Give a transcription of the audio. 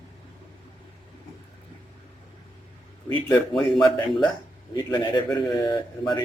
வீட்டில் இருக்கும்போது இது மாதிரி டைமில் வீட்டில் நிறைய பேர் இது மாதிரி.